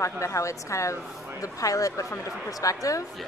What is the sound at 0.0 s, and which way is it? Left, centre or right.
Speech, left.